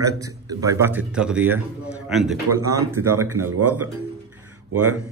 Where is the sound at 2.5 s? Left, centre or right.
Centre.